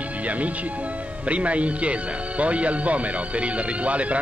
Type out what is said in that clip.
Gli amici, prima in chiesa, poi al Vomero per il rituale pranzo.